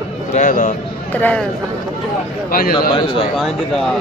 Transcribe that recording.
3000۔ 3000۔ 5000۔ 5000۔